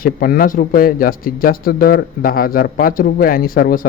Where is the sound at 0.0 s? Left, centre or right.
Left.